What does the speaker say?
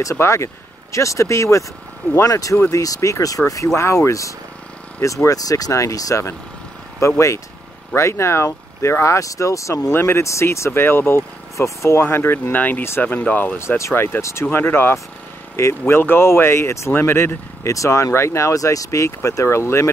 It's a bargain. Just to be with one or two of these speakers for a few hours is worth $697. But wait, right now, there are still some limited seats available for $497. That's right, that's 200 off. It will go away. It's limited. It's on right now as I speak, but there are limited.